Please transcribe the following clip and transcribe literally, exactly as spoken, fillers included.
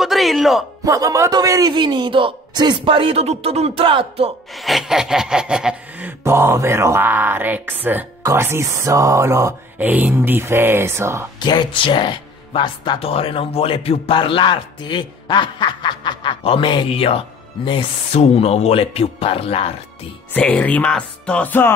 Coccodrillo! Ma, ma, ma dove eri finito? Sei sparito tutto d'un tratto! Povero Arex, così solo e indifeso. Che c'è? Vastatore non vuole più parlarti? O meglio, nessuno vuole più parlarti. Sei rimasto solo!